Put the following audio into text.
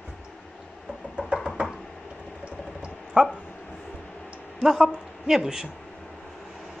Hop. No hop, nie bój się.